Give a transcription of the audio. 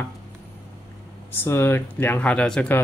是量它的这个。